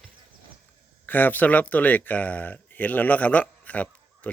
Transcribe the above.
ครับสำหรับตัวเลขก็เห็นแล้วเนาะครับเนาะครับตัว